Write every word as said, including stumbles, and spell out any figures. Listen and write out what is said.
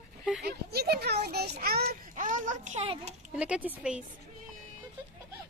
You can hold this. I will, I will look at it. Look at his face.